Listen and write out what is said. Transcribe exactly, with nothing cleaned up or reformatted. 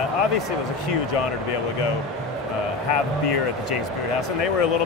Obviously, it was a huge honor to be able to go uh, have beer at the James Beard House, and they were a little